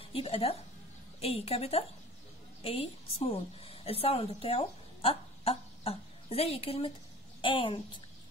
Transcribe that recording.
يبقى ده A capital A small، ال sound بتاعه أ أ أ، زي كلمة ant.